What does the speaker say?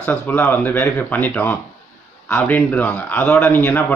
சக்ஸஸ்ஃபுல்லாக வந்து வெரிஃபை பண்ணிட்டோம் அப்படின்றவாங்க. அதோட நீங்கள் என்ன